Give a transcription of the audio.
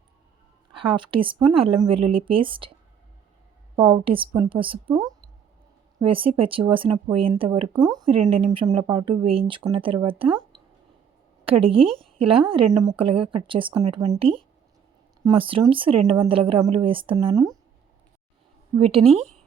Half tea spoon అల్లం వెల్లుల్లి paste, పావు టీ స్పూన్ పసుపు వేసి పచ్చివాసన పోయేంత వరకు 2 నిమిషంల పాటు వేయించుకున్న తర్వాత కడిగి ఇలా రెండు ముక్కలుగా కట్ చేసుకున్నటువంటి మష్రూమ్స్ 200 గ్రాములు వేస్తున్నాను. వీటిని